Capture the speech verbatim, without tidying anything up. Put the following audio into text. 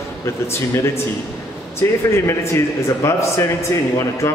with its humidity. So if your humidity is above seventy and you want to drop